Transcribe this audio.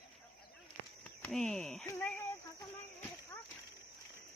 นี่ ไม่ให้พักก็ไม่ให้พัก